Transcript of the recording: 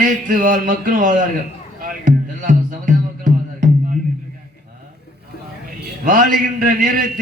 அனைத்து வாழ் மக்களும் வாழ்வார்கள். எல்லா சமுதாய மக்களும் வாழ்ந்தார்கள். வாழுகின்ற நேரத்தில்.